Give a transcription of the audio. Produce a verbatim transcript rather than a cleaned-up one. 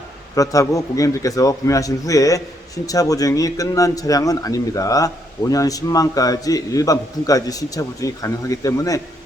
그렇다고 고객님들께서 구매하신 후에 신차 보증이 끝난 차량은 아닙니다. 오 년 십만까지 일반 부품까지 신차 보증이 가능하기 때문에.